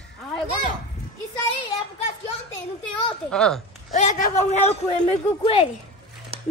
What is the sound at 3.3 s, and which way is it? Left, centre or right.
Speech, centre.